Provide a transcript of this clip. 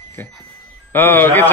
Okay. Oh, good